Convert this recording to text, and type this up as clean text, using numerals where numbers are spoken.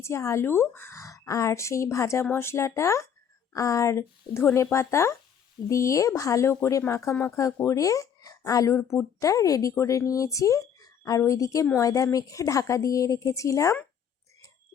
আলু আর সেই ভাজা মশলাটা আর ধনে পাতা দিয়ে ভালো করে মাখা মাখা করে আলুর পুরটা রেডি করে নিয়েছি। আর ওইদিকে ময়দা মেখে ঢাকা দিয়ে রেখেছিলাম।